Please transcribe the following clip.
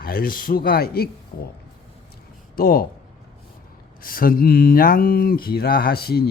알 수가 있고, 또 선양기라 하시니.